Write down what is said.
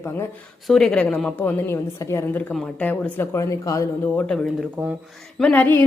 சூரிய கிரகணம் அப்போ வந்து நீ வந்து சரியாக இருந்திருக்க மாட்ட, ஒரு சில குழந்தை காதில் வந்து ஓட்டை விழுந்திருக்கும், இந்த மாதிரி நிறைய.